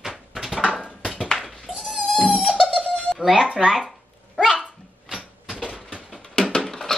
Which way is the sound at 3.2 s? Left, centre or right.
Centre.